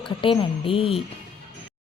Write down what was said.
ఒకటేనండి.